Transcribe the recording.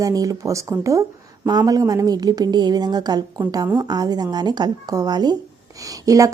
నీళ్లు పోసుకుంటూ మామూలుగా మనం ఇడ్లీ పిండి ఏ విధంగా కలుపుకుంటామో ఆ విధంగానే కలుపుకోవాలి. ఇలా.